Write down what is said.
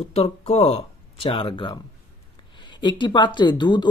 উত্তর ক 4 গ্রাম। একটি পাত্রে দুধ।